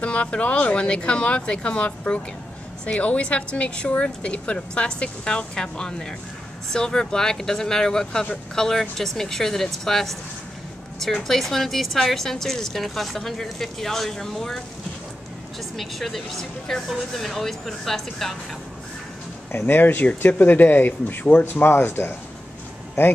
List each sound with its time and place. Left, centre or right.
0.0 s a woman's voice: left; by 10.1 s centre
11.2 s speech: centre
15.7 s speech: centre
19.6 s speech: left
21.6 s speech: left